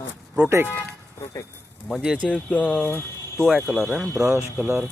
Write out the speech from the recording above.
Protect. Protect. म्हणजे याचे तो आहे कलर आहे ना, ब्रश कलर.